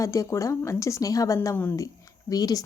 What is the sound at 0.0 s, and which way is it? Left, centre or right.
A woman's voice, centre.